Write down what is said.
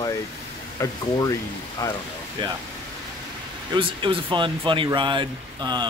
Like a gory, I don't know. Yeah. It was a fun, funny ride.